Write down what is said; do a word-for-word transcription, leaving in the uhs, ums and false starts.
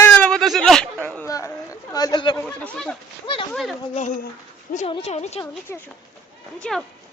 নিচে আও, নিচে আও, নিচে আও, নিচে আসো, নিচে আও।